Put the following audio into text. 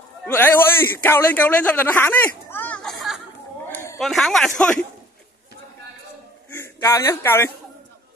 Đấy, ôi, cao lên, cao lên, sao nó háng đi. Còn háng bạn thôi. Cao nhá, cao lên.